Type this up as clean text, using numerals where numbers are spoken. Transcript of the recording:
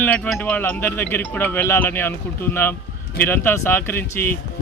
వాళ్ళందరి దగ్గరికి కూడా వెళ్ళాలని అనుకుంటున్నాం. మీరంతా సహకరించి.